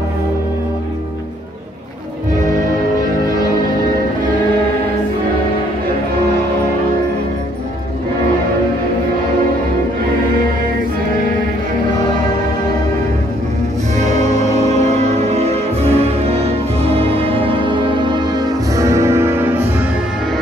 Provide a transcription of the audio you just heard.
(no speech)